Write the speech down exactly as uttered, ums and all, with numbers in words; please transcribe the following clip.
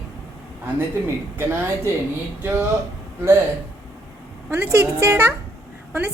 എന്നിട്ട് മിടുക്കനായിട്ട് എണീറ്റോ അല്ലേ? ഒന്ന് ചിരിച്ചേടാ, ഒന്ന്.